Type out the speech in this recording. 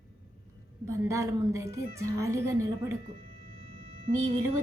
బంధాల ముందైతే జాలిగా నిలబడకు. నీ విలువ.